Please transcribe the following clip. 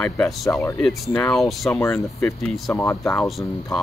bestseller. It's now somewhere in the 50 some odd thousand copies.